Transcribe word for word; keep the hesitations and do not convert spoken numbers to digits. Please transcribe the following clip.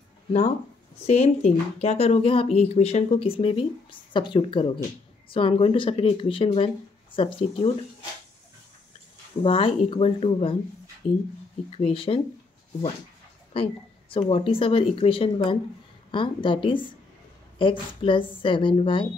Now same thing, क्या करोगे आप, ये equation को किस में भी substitute करोगे। So I am going to substitute equation one, substitute y equal to one in equation one. Fine. So what is our equation one? That is x plus seven y.